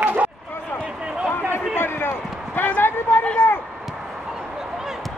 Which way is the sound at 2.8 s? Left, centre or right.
Left.